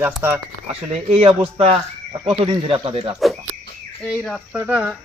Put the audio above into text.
রাস্তা আসলে এই অবস্থা কতদিন ধরে আপনাদের রাস্তাটা? এই রাস্তাটা